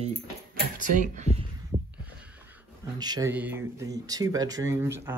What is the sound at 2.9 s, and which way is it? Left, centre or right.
Speech, centre.